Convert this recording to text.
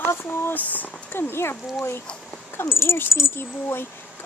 Waffles, come here, boy. Come here, stinky boy.